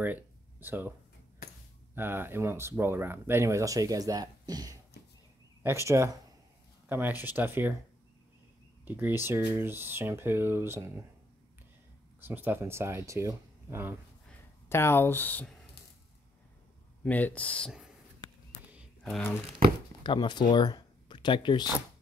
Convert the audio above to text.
It so it won't roll around. But anyways, I'll show you guys that. Extra, got my extra stuff here. Degreasers, shampoos, and some stuff inside too. Towels, mitts. Got my floor protectors.